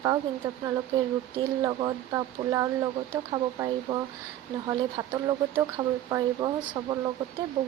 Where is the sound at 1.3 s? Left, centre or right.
Centre.